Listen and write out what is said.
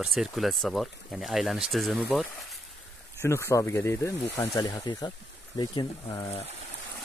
Sirkulyatsiya bor, ya'ni aylanish tizimi bor. Shuni hisobiga deydi, bu qanchalik haqiqat, lekin.